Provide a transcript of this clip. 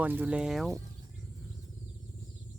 อนอยู่แล้ว